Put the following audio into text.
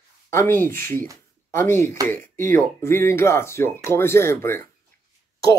Amici, amiche, io vi ringrazio come sempre.